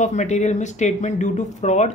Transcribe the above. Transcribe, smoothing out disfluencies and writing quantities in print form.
Of material misstatement due to fraud.